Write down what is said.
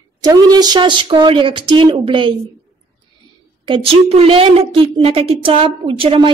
Tongnya shashkor ya kaktin ublei. Ka jingpule na ka kitab u Jeremiah.